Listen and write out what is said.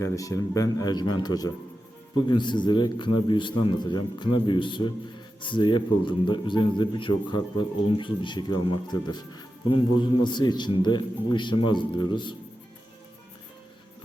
Kardeşlerim, ben Ercüment Hoca. Bugün sizlere kına büyüsünü anlatacağım. Kına büyüsü size yapıldığında üzerinizde birçok haklar olumsuz bir şekilde almaktadır. Bunun bozulması için de bu işlemi hazırlıyoruz.